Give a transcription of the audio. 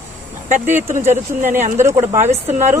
పెద్ద ఎత్తున జరుగుతుందని అందరూ కూడా భావిస్తున్నారు.